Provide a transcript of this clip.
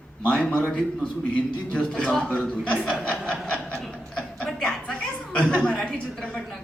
माय मराठीत नसून हिंदीत जास्त काम करत होती. पण त्याचा काय संबंध मराठी चित्रपट न?